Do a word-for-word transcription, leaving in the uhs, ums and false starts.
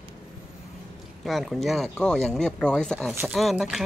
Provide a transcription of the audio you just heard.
บ้านคุณย่าก็ยังเรียบร้อยสะอาดสะอ้านนะคะ